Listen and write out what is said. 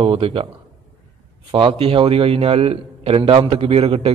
ഓതുക. ഫാത്തിഹ ഓതി കഴിഞ്ഞാൽ രണ്ടാം തക്ബീർ.